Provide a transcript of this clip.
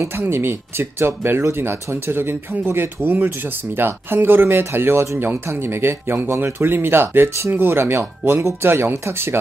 영탁님이 직접 멜로디나 전체적인 편곡에 도움을 주셨습니다. 한 걸음에 달려와준 영탁님에게 영광을 돌립니다. 내 친구라며 원곡자 영탁씨가